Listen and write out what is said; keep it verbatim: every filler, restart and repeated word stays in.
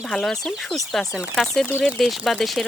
ভালো আছেন, সুস্থ আছেন। কাছে দূরে দেশ বা দেশের।